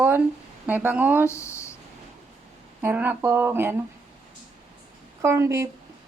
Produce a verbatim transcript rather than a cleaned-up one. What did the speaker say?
May bangus. Meron akong, yan, corned beef.